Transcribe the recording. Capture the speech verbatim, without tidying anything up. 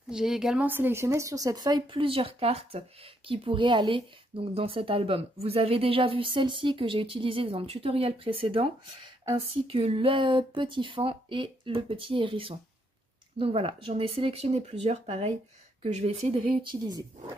J'ai également sélectionné sur cette feuille plusieurs cartes qui pourraient aller donc dans cet album. Vous avez déjà vu celle-ci que j'ai utilisée dans le tutoriel précédent, ainsi que le petit faon et le petit hérisson. Donc voilà, j'en ai sélectionné plusieurs pareil que je vais essayer de réutiliser.